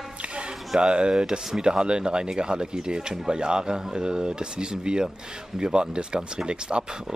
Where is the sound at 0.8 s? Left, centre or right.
Right.